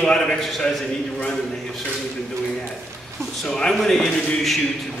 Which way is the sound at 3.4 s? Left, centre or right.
Centre.